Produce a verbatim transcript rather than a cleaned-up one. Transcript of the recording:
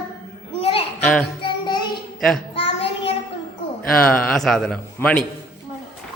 ഇങ്ങനെ ആ. അസിസ്റ്റന്റ് ആ. സാമൻ ഇങ്ങനെ കുലുക്കുവോ? ആ ആ സാധനം മണി. മണി.